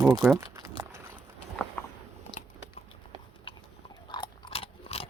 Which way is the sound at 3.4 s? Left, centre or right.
Centre.